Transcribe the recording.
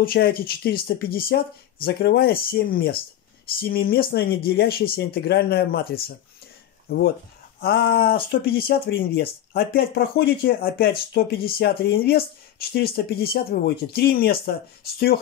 Получаете 450, закрывая 7 мест. Семиместная неделящаяся интегральная матрица. Вот. А 150 в реинвест. Опять проходите, опять 150 реинвест, 450 выводите. 3 места с 3.